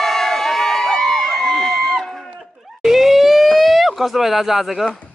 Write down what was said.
कस्तो भयो दाजु आजको?